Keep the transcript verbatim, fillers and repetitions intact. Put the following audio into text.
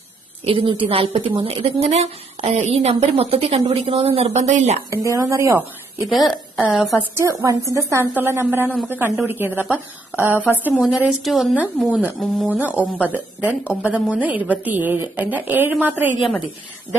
ഇരുന്നൂറ്റി നാൽപ്പത്തി മൂന്ന്. ഇതിങ്ങനെ ഈ നമ്പർ മൊത്തത്തിൽ കണ്ടുപിടിക്കണമെന്ന് നിർബന്ധമില്ല. എന്ത് ചെയ്യണമെന്നറിയോ? ഇത് ഫസ്റ്റ് വൺസിന്റെ സ്ഥാനത്തുള്ള നമ്പറാണ് നമുക്ക് കണ്ടുപിടിക്കേണ്ടത്. അപ്പൊ ഫസ്റ്റ് മൂന്ന് റേസ് ടു ഒന്ന് മൂന്ന്, മൂന്ന് ഒമ്പത്, then ഒമ്പത് മൂന്ന് ഇരുപത്തിയേഴ്, അതിന്റെ ഏഴ് മാത്രം എഴുതിയാൽ മതി.